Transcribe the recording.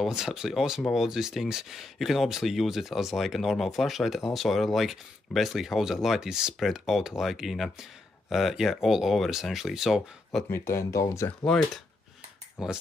What's absolutely awesome about these things, you can obviously use it as like a normal flashlight, and also I like basically how the light is spread out like in a yeah, all over essentially. So let me turn down the light and let's